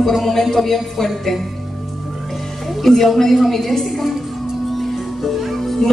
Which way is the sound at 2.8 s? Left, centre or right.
Centre.